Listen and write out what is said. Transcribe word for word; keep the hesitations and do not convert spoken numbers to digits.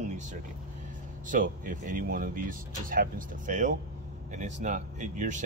Only circuit. So if any one of these just happens to fail and it's not, it, you're